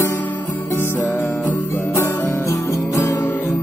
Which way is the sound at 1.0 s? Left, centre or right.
Left.